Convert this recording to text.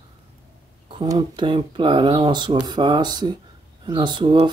Contemplarão a sua face, e na sua